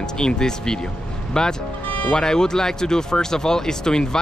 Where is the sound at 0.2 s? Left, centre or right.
Centre.